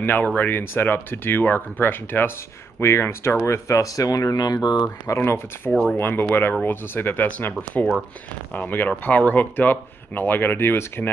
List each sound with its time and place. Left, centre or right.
0.0 s speech: left
5.0 s speech: left
5.7 s speech: centre
5.9 s speech: left